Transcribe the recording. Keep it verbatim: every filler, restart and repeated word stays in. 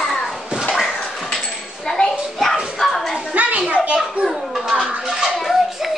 Mä menen hakemaan kuulaa.